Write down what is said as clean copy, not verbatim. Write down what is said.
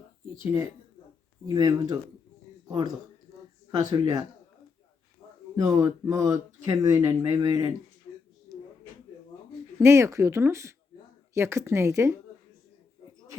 İçine yemeğimizi koyduk. Fasulye, nohut, mohut, kemiğiyle, memeğiyle. Ne yakıyordunuz? Yakıt neydi?